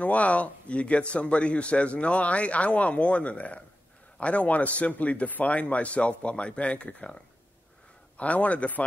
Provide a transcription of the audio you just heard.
A while, you get somebody who says, no, I want more than that. I don't want to simply define myself by my bank account. I want to define